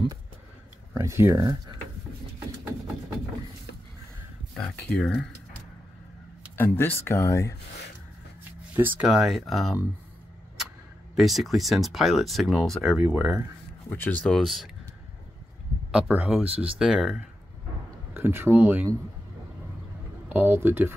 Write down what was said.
Right here, back here. And this guy basically sends pilot signals everywhere, which is those upper hoses there, controlling all the different.